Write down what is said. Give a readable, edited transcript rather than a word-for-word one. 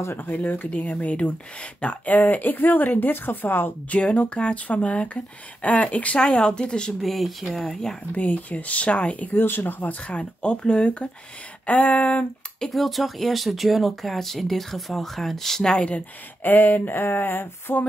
Altijd nog weer leuke dingen mee doen. Nou, ik wil er in dit geval journal cards van maken. Ik zei al, dit is een beetje, ja, een beetje saai. Ik wil ze nog wat gaan opleuken. Ik wil toch eerst de journal cards in dit geval gaan snijden. En voor